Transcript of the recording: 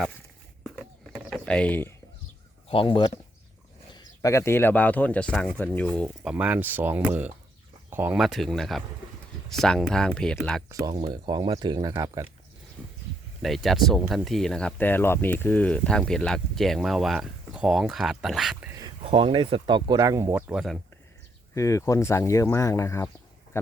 ไอ ของเบิด ปกติแล้วบ่าวโทนจะสั่งเพิ่นอยู่ประมาณ2มื้อ ของมาถึงนะครับ สั่งทางเพจหลัก2มื้อของมาถึงนะครับก็ได้จัดส่งทันทีนะครับ แต่รอบนี้คือทางเพจหลักแจ้งมาว่าของขาดตลาด ของในสต็อกโกดังหมดว่าสัน คือคนสั่งเยอะมากนะครับ